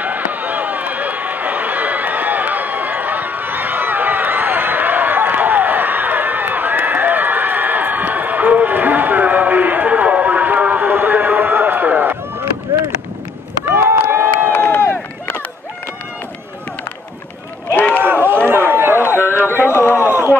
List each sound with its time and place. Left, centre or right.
0.0 s run: right
14.0 s run: right
14.5 s run: left
18.0 s run: right
19.0 s a sound: left
20.0 s a sound: right